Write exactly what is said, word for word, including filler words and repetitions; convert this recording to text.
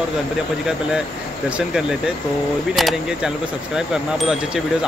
और गणपति बप्पा जी का पहले दर्शन कर लेते हैं। तो भी नहीं रहेंगे, चैनल को सब्सक्राइब करना, बहुत अच्छे अच्छे वीडियोस।